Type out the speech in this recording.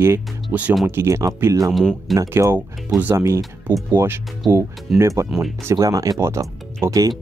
Ou se yon moun ki gen anpil lanmou nan kè w pou zanmi, pou pwòch, pou nenpòt moun. Se vrèman enpòtan. Ok?